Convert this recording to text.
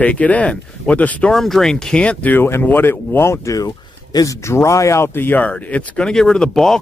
Take it in. What the Stormdrain can't do and what it won't do is dry out the yard. It's going to get rid of the ball